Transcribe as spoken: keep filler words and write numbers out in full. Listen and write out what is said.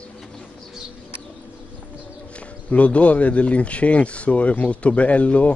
L'odore dell'incenso è molto bello.